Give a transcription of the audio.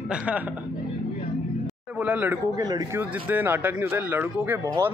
बोला लड़कों के लड़कियों जितने नाटक नहीं होते, लड़कों के बहुत।